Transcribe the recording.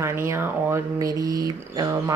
और मेरी।